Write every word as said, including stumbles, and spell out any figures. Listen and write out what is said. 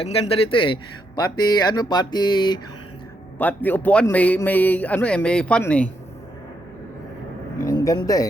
Ang ganda nito eh. Pati ano, pati pati upuan may may ano eh, may fan eh. Ang ganda eh.